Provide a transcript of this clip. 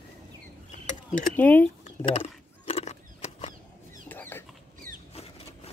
Да. Так.